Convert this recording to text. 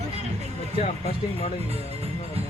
ಮಚ್ಚ, ಫಸ್ಟ್ ಹಿಂಗೆ ಮಾಡು, ಹಿಂಗೆ.